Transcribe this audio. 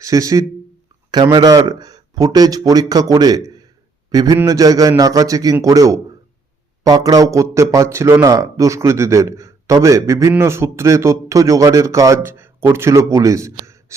CC ক্যামেরার footage পরীক্ষা করে বিভিন্ন জায়গায় নাকা চেকিং করেও পাকড়াও করতে পারছিল না দুষ্কৃতীদের। তবে বিভিন্ন সূত্রে তথ্য জোগাড়ের কাজ করছিল পুলিশ।